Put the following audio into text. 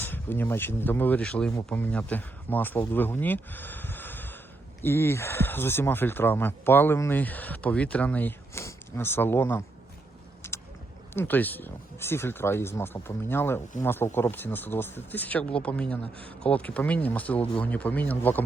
В Німеччині, то ми вирішили йому поміняти масло в двигуні і з усіма фільтрами. Паливний, повітряний, салона. Ну, тобто всі фільтра із маслом поміняли. Масло в коробці на 120 тисячах було поміняне, колодки поміняні, мастило в двигуні поміняне, два.